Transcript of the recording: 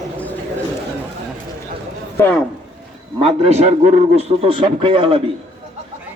মাদ্রাসার গরুর গোস্ত তো সব খেয়ে আলাবি।